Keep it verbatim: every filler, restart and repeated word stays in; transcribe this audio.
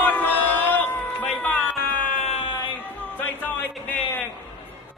ลูก bye bye จอยจอยๆเด็กๆ